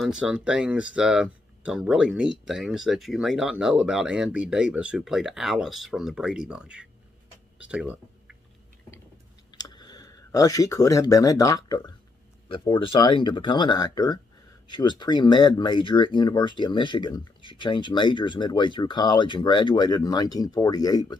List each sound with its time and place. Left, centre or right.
0.0 s speech: centre
9.6 s speech: centre